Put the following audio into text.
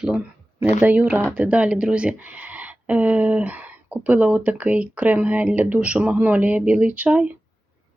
Не даю ради. Далі, друзі, купила отакий крем-гель для душу Магнолія білий чай.